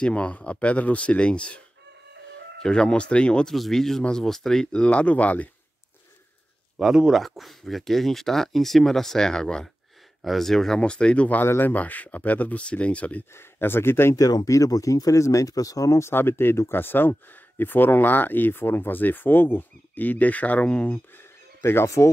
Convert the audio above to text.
Cima, ó, a Pedra do Silêncio, que eu já mostrei em outros vídeos, mas mostrei lá do vale, lá do buraco, porque aqui a gente tá em cima da serra agora. Mas eu já mostrei do vale lá embaixo, a Pedra do Silêncio ali. Essa aqui tá interrompida porque infelizmente o pessoal não sabe ter educação e foram lá e foram fazer fogo e deixaram pegar fogo.